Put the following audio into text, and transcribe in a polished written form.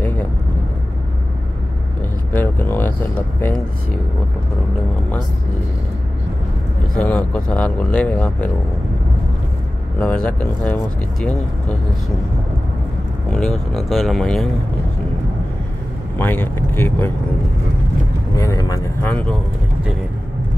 Ella. Pues espero que no vaya a ser el apéndice u otro problema más, y que sea una cosa algo leve, ¿va? Pero la verdad que no sabemos qué tiene. Entonces, como le digo, son las 2 de la mañana. Pues, Mike aquí pues viene manejando.